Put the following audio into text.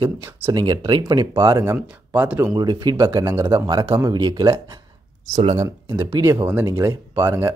So நீங்கள் try பண்ணி பாருங்கள். பார்த்துட்டு உங்களுடைய ஃபீட்பேக் என்னங்கிறத மறக்காமல் வீடியோக்களை சொல்லுங்கள். இந்த பிடிஎஃப்பை வந்து நீங்களே பாருங்கள்.